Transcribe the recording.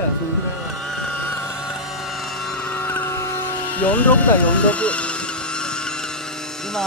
46だ、46。今。